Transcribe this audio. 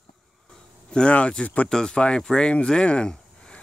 So now let's just put those fine frames in and